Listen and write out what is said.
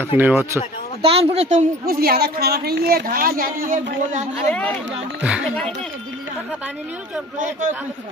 रखने वाच। दान बटे तुम कुछ लिया खाना खाई, ये घा लिया, ये गोल लिया।